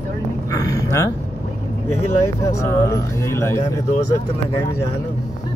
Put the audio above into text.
हाँ? यही लाइफ है असल वाली। हाँ, यही लाइफ है। गामी दोज़ख तो ना गामी जहन्नुम।